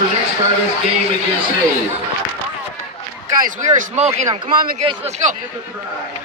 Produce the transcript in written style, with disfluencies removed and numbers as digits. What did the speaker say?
Next Friday's game against Hayes. Guys, we are smoking them. Come on, McGates, let's go.